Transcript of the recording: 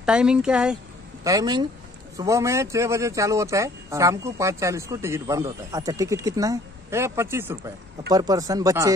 Timing क्या है? Timing सुबह में 6 बजे चालू होता है, शाम को 5:40 को टिकट बंद होता है। अच्छा, टिकट कितना है? ये 25 रुपए। पर पर्सन। बच्चे?